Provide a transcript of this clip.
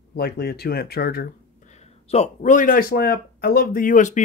Likely a 2 amp charger. So, really nice lamp. I love the USB.